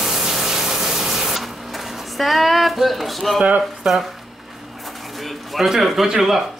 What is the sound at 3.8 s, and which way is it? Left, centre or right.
Speech, centre.